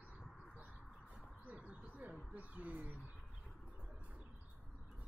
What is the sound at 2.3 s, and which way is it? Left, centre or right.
Speech, right.